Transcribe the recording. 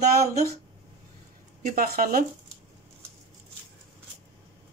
Aldık. Bir bakalım.